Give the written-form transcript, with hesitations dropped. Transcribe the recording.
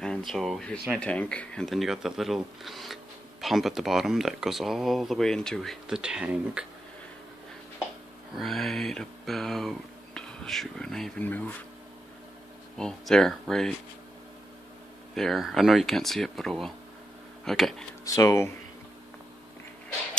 And so here's my tank, and then you got that little pump at the bottom that goes all the way into the tank. Right about, oh, shoot, can I even move? Well, there, right there. I know you can't see it, but oh well. Okay, so